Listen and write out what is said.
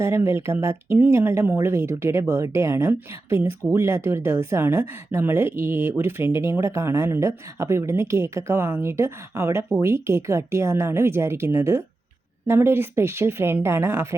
നമസ്കാരം, welcome back. ഇന്ന് ഞങ്ങളുടെ മോള് വേദുട്ടിയുടെ ബർത്ത്ഡേ ആണ്. അപ്പോൾ ഇന്ന് സ്കൂളില്ലാത്ത ഒരു ദിവസമാണ്. നമ്മൾ ഈ ഒരു ഫ്രണ്ടിനെയും കൂടെ കാണാനുണ്ട്. അപ്പോൾ ഇവിടുന്ന് കേക്കൊക്കെ വാങ്ങിയിട്ട് അവിടെ പോയി കേക്ക് കട്ട് ചെയ്യാമെന്നാണ് വിചാരിക്കുന്നത്. നമ്മുടെ ഒരു സ്പെഷ്യൽ ഫ്രണ്ടാണ്. ആ.